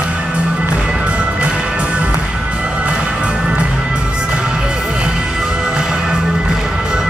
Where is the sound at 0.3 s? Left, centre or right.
Right.